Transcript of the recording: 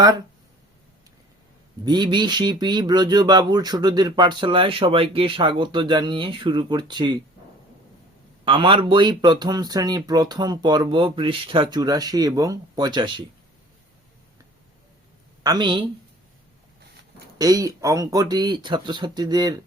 বিবিসিপি ব্রজবাবুর ছোটদের পাঠশালায় সবাইকে স্বাগত জানিয়ে শুরু করছি আমার বই প্রথম শ্রেণী প্রথম পর্ব, পৃষ্ঠা 84 এবং 85। আমি এই অঙ্কটি ছাত্রছাত্রীদের